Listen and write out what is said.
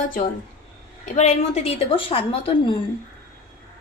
জল। এবার এর মধ্যে দিয়ে দেবো স্বাদ মতো নুন।